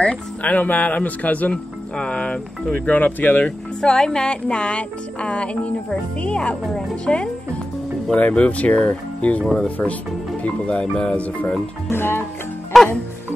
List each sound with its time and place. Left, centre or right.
0.0 s speech: left
2.0 s music: left
2.7 s speech: left
3.8 s music: centre
10.4 s music: left
11.9 s speech: left
12.7 s speech: centre